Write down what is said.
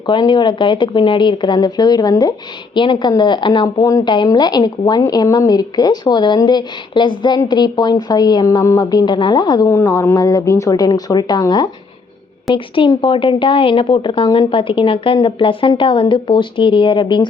குழந்தையோட கழுத்துக்கு பின்னாடி இருக்கிற அந்த ஃப்ளூயிட் வந்து எனக்கு அந்த நான் போன டைமில் எனக்கு 1 mm இருக்குது. ஸோ அது வந்து லெஸ் தென் 3.5 mm அப்படின்றனால அதுவும் நார்மல் அப்படின்னு சொல்லிட்டு எனக்கு சொல்லிட்டாங்க. நெக்ஸ்ட் இம்பார்ட்டண்ட்டாக என்ன போட்டிருக்காங்கன்னு பார்த்தீங்கன்னாக்கா, இந்த ப்ளசண்ட்டாக வந்து போஸ்டீரியர் அப்படின்னு.